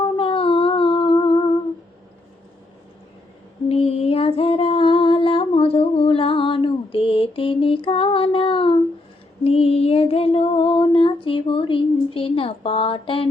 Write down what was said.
నీ అధరాల మధువులాను తేటిని కానా, నీ ఎదలోన చివురించిన పాటని.